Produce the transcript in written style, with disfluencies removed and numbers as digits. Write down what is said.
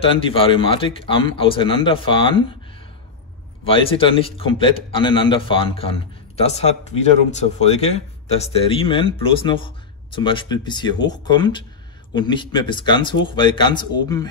Dann die Variomatik am Auseinanderfahren, weil sie dann nicht komplett aneinander fahren kann. Das hat wiederum zur Folge, dass der Riemen bloß noch zum Beispiel bis hier hoch kommt und nicht mehr bis ganz hoch, weil ganz oben